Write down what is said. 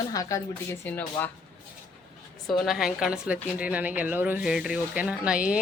ಹಾಕೋದು ಬಿಟ್ಟಿಗೆ ವಾ. ಸೊ ನಾ ಹೆಂಗೆ ಕಾಣಿಸ್ಲತ್ತೀನಿ ರೀ ನನಗೆ ಎಲ್ಲರೂ ಹೇಳ್ರಿ, ಓಕೆನಾ? ನಾ.